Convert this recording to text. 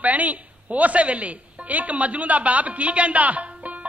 پینی۔ اسے ویلے اک مجنوں دا باپ کی کہندا؟